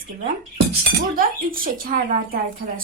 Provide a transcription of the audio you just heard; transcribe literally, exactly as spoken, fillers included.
Gibi. Burada üç şeker vardı arkadaşlar.